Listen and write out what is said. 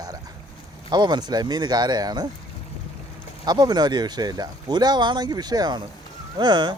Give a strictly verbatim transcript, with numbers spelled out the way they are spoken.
കാര. അപ്പോൾ മനസ്സിലായി മീൻ കാരയാണ്. അപ്പോൾ പിന്നെ വലിയ വിഷയമില്ല. പുലാവാണെങ്കിൽ വിഷയമാണ്. ഏ.